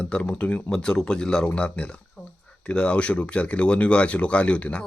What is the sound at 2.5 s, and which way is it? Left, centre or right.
Speech, centre.